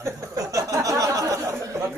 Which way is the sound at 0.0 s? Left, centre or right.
Right.